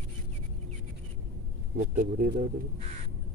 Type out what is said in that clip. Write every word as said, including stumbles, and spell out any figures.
মুখটা ঘুরিয়ে দাও দেখি।